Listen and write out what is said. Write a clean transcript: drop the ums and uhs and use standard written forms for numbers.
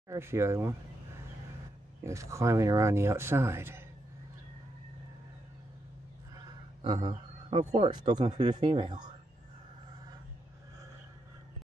There's the other one. It's climbing around the outside. Uh-huh. Of course, looking for the female.